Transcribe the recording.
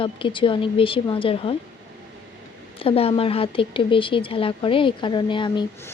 সব কিছু অনেক বেশি মজার হয়। তবে আমার হাতে একটু বেশি জ্বালা করে, এই কারণে আমি।